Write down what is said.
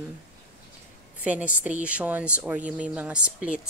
fenestrations or yung may mga splits.